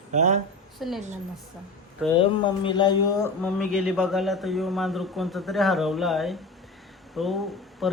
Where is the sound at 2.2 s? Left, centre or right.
Centre.